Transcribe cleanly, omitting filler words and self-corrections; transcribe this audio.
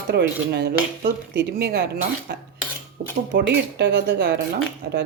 ഒഴിക്കുന്നുള്ളൂ. ഉപ്പ് തിരുമ്മിയ കാരണം, ഉപ്പ് പൊടി ഇട്ടത് കാരണം.